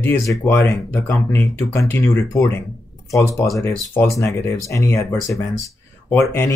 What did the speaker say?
Is requiring the company to continue reporting false positives, false negatives, any adverse events, or any